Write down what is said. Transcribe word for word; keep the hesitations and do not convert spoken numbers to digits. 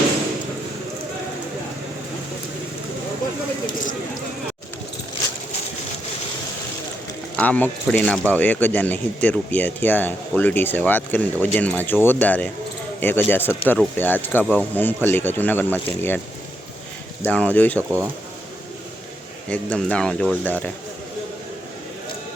આ મગફળીના ભાવ એક હજાર ને સિત્તેર રૂપિયા થયા. ક્વોલિટી છે વાત કરીને તો વજનમાં જોરદાર છે. એક હજાર સત્તર રૂપિયા આજકા ભાવ. મૂંગફલી કા જુનાગઢ માર્કેટ યાર્ડ. દાણો જોઈ શકો, એકદમ દાણો જોરદાર છે.